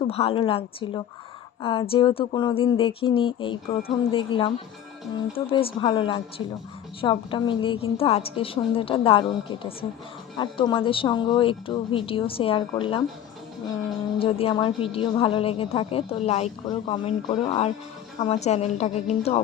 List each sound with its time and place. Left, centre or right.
0.1 s a woman's voice: left
14.2 s a woman's voice: left